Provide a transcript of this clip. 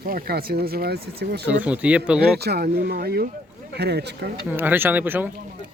То акація називається ці сорт. Телефонуйте. Є пилок. Гречаний маю, гречка. А гречаний по чому?